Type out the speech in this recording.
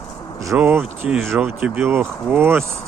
Жовті, жовті білохвості.